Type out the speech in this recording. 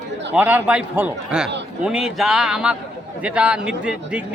Order by follow. হ্যাঁ। উনি যা আমাকে যেটা নির্দেশ দিক।